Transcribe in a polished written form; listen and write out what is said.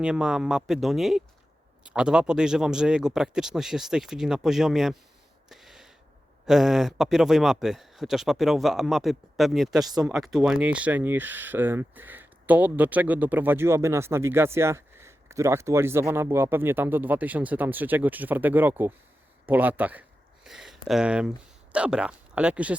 Nie ma mapy do niej, a dwa, podejrzewam, że jego praktyczność jest w tej chwili na poziomie papierowej mapy. Chociaż papierowe mapy pewnie też są aktualniejsze niż to, do czego doprowadziłaby nas nawigacja, która aktualizowana była pewnie tam do 2003 czy 2004 roku po latach. Dobra, ale jak już